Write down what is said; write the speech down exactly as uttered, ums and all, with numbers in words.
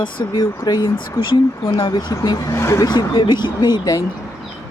Собі українську жінку на вихідний, вихідний, вихідний день.